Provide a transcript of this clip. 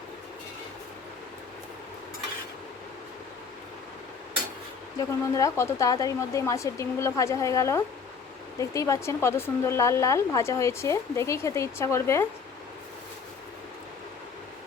দেখুন বন্ধুরা, কত তাড়াতাড়ির মধ্যে মাছের ডিমগুলো ভাজা হয়ে গেল। দেখতেই পাচ্ছেন কত সুন্দর লাল লাল ভাজা হয়েছে, দেখেই খেতে ইচ্ছা করবে।